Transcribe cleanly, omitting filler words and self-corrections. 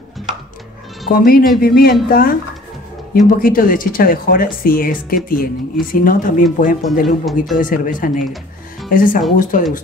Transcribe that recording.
Comino y pimienta y un poquito de chicha de jora si es que tienen. Y si no, también pueden ponerle un poquito de cerveza negra. Eso es a gusto de ustedes.